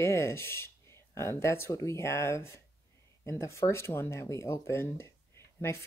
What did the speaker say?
Fish. That's what we have in the first one that we opened. And I